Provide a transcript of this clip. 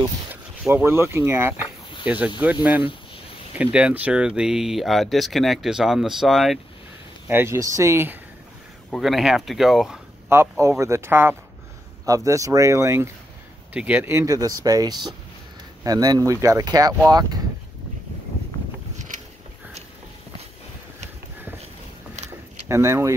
What we're looking at is a Goodman condenser. The disconnect is on the side. As you see, we're going to have to go up over the top of this railing to get into the space. And then we've got a catwalk. And then we've